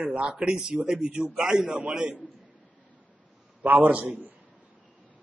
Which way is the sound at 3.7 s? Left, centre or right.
Right.